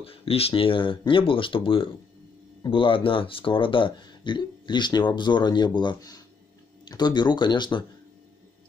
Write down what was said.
лишнее не было, чтобы была одна сковорода, лишнего обзора не было, то беру, конечно,